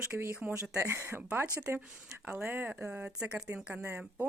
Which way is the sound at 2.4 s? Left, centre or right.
Right.